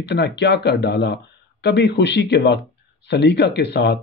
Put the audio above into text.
इतना क्या कर डाला। कभी खुशी के वक्त सलीका के साथ।